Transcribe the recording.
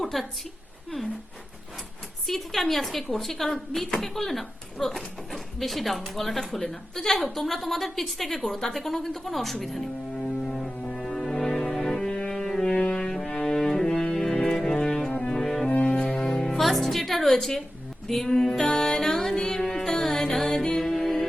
ওঠাচ্ছি। C থেকে আমি আজকে করছি, কারণ বি থেকে করলে না বেশি ডাউন, গলাটা খোলে না। তো যাই হোক, তোমরা তোমাদের পিচ থেকে করো, তাতে কিন্তু কোনো অসুবিধা নেই। ফার্স্ট যেটা রয়েছে, দিম তানা দিম তানা দিম।